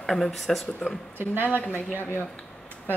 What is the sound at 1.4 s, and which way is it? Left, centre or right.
Speech, left.